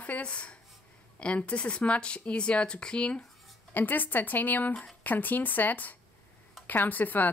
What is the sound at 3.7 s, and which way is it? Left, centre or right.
Speech, left.